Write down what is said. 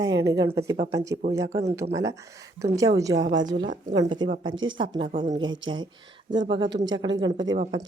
आहे आणि गणपती बाप्पांची पूजा करून तुम्हाला तुमच्या उजव्या बाजूला गणपती बाप्पांची स्थापना करून घ्यायची आहे. जर बघा तुमच्याकडे गणपती बाप्पांची